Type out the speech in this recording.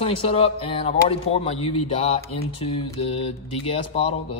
Thing set up, and I've already poured my UV dye into the degas bottle, the